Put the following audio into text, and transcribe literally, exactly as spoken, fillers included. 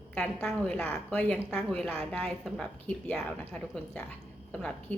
การตั้งเวลาก็ยังตั้งเวลาได้สำหรับคลิปยาวนะคะ ทุกคนจ้ะสำหรับคลิป